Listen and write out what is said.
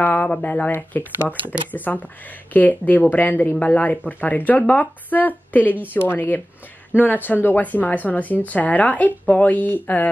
Vabbè, la vecchia Xbox 360 che devo prendere, imballare e portare giù al box, televisione che non accendo quasi mai, sono sincera, e poi